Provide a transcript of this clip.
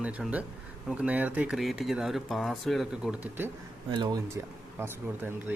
വന്നിട്ടുണ്ട്. നമുക്ക് നേരത്തെ ക്രിയേറ്റ് ചെയ്ത ആ ഒരു പാസ്വേഡൊക്കെ കൊടുത്തിട്ട് ലോഗിൻ ചെയ്യാം. പാസ്വേഡ് കൊടുത്ത് എന്റർ.